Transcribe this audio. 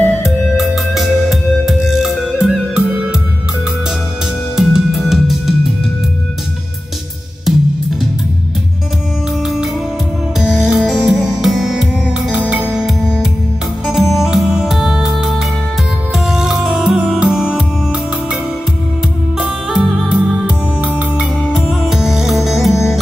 (no speech)